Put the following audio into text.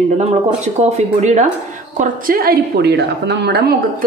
നമ്മൾ കുറച്ച് കോഫി പൊടി ഇടാം, കുറച്ച് അരിപ്പൊടി ഇടാം. അപ്പം നമ്മുടെ മുഖത്ത്